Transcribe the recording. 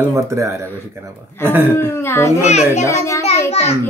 Birthday ആരാഘോഷിക്കാനാ? ഒന്നും ഉണ്ടായില്ല. ഞാൻ കേക്ക്.